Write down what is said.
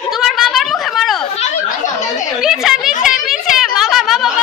তোমার বাবার মুখে মারো। পিছে পিছে পিছে, বাবা বাবা।